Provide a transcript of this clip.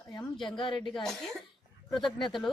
ఎం జంగారెడ్డి గారికి కృతజ్ఞతలు.